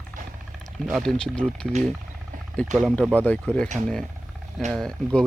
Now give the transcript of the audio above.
8 ইঞ্চি দূরত্ব দিয়ে এই কলামটা বাদাই করে এখানে।